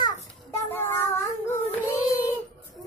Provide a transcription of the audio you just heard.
डंगरा वांगू नी।